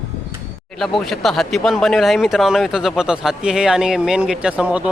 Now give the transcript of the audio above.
साईडला बघू शकता, हत्ती पण बनवला आहे मित्रांनो इथं. जबरदस्त हत्ती आहे आणि मेन गेटच्या समोर दोन.